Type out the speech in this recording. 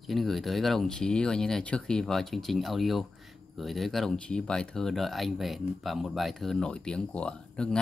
Xin gửi tới các đồng chí coi như là trước khi vào chương trình audio, gửi tới các đồng chí bài thơ Đợi Anh Về và một bài thơ nổi tiếng của nước Nga.